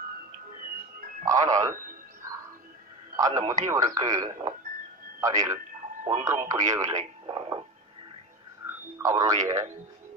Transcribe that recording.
ஆனால் அந்த முதியவருக்கு அதில் ஒன்றும் புரியவில்லை. அவருடைய